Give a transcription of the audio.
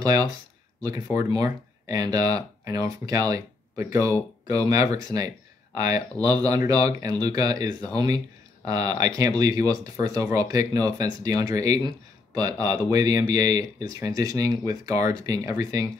Playoffs. Looking forward to more. And I know I'm from Cali, but go, go Mavericks tonight. I love the underdog, and Luka is the homie. I can't believe he wasn't the first overall pick. No offense to DeAndre Ayton, but the way the NBA is transitioning with guards being everything.